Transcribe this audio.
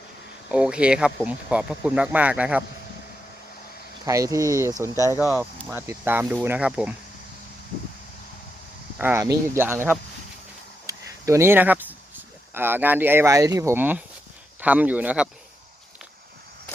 โอเคครับผมขอบพระคุณมากๆนะครับ ใครที่สนใจก็มาติดตามดูนะครับผม มีอีกอย่างนะครับ ตัวนี้นะครับ งาน DIY ที่ผม ทำอยู่นะครับ